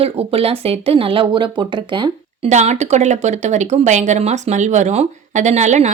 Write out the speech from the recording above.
உப்புலாம் சேர்த்து நல்லா ஊற போட்டிருக்கேன். இந்த ஆட்டுக்குடலை பொறுத்த வரைக்கும் பயங்கரமாக ஸ்மெல் வரும். அதனால் நான்